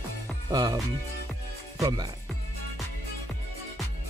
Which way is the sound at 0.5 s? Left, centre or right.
Centre.